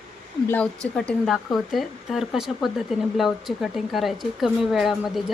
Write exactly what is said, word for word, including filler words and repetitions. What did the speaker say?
ब्लाऊजची cutting दाखवते. तर कशा पद्धतीने ब्लाऊजची कटिंग करायची कमी वेळामध्ये.